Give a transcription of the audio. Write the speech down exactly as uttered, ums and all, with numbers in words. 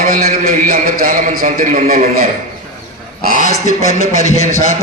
నగర్లో ఇల్లు అందరూ చాలా మంది సొంత ఇల్లు ఉన్న వాళ్ళు ఉన్నారు. ఆస్తి పన్ను పదిహేను శాతం.